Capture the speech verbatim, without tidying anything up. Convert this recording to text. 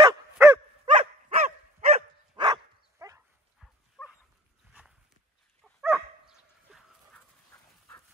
(no speech)